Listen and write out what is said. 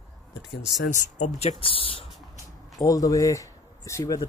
that can sense objects all the way. You see where the